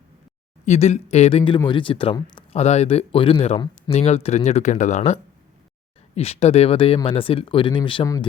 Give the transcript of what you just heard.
ഇതിൽ ഏതെങ്കിലും ഒരു ചിത്രം, അതായത് ഒരു നിറം നിങ്ങൾ തിരഞ്ഞെടുക്കേണ്ടതാണ്. ഇഷ്ടദേവതയെ മനസ്സിൽ ഒരു നിമിഷം.